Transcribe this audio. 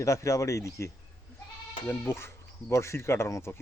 এটা ফিরে আবার এইদিকে যেন বড়শির কাটার মতো।